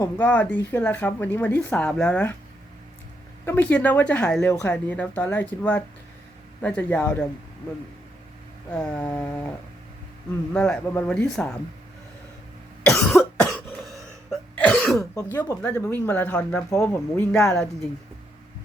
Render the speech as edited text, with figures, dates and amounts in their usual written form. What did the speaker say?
ผมก็ดีขึ้นแล้วครับ วันนี้วันที่3แล้วนะ ก็ไม่คิดนะว่าจะหายเร็วขนาดนี้นะ ตอนแรกคิดว่า น่าจะยาวแต่มัน นั่นแหละประมาณวันที่3 ผมคิดว่าผมน่าจะไปวิ่งมาราธอนนะ เพราะว่าผมวิ่งได้แล้วจริงๆ